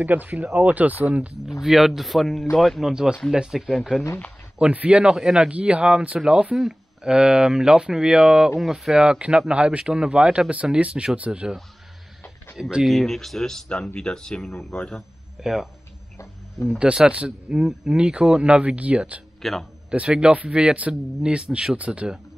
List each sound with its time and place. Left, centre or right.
0.0 s speech: right
1.6 s speech: centre
2.9 s speech: centre
4.6 s speech: centre
12.8 s speech: centre
15.4 s speech: centre
19.4 s speech: centre
19.9 s speech: centre